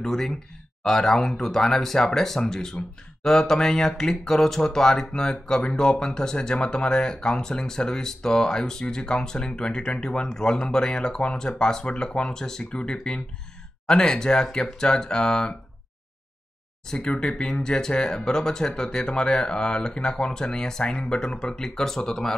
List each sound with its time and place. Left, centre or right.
0.0 s speech: centre
16.8 s speech: centre